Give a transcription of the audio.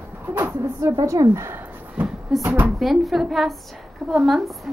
Okay, so this is our bedroom. This is where we've been for the past couple of months.